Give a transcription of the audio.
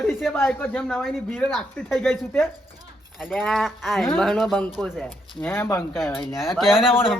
છે બાઈકો જેમ નવાઈની ભીડ રાખતી થઈ ગઈ છું તે. અલ્યા, આ હેમાનો બંકો છે. હે બંકાય ભાઈ, લે કેને.